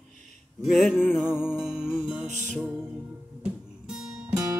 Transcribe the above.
Written on my soul.